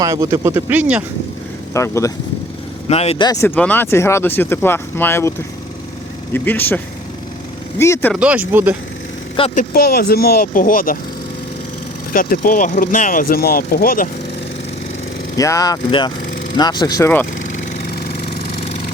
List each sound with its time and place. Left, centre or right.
0.0 s speech: centre
1.7 s speech: centre
2.9 s speech: left; by 5.3 s centre
6.3 s speech: centre
8.1 s speech: centre
9.3 s speech: left
9.7 s speech: left
12.1 s speech: left
15.4 s speech: centre